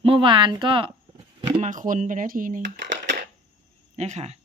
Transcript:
เมื่อวานก็ มาคนไปแล้วทีนึง นี่ค่ะ